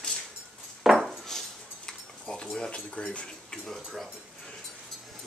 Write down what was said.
All the way out to the grave, do not drop it.